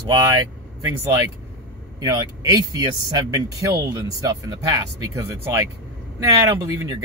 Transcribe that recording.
Why things like, you know, like atheists have been killed and stuff in the past, because it's like, nah, I don't believe in your